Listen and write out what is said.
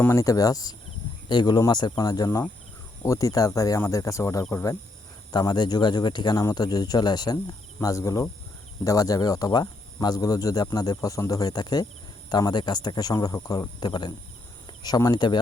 সম্মানিত ব্যাস, এইগুলো মাছের পোনার জন্য অতি তাড়াতাড়ি আমাদের কাছে অর্ডার করবেন। তা আমাদের যোগাযোগের ঠিকানা মতো যদি চলে আসেন মাছগুলো দেওয়া যাবে, অথবা মাছগুলো যদি আপনাদের পছন্দ হয়ে থাকে তা আমাদের কাছ থেকে সংগ্রহ করতে পারেন। সম্মানিত।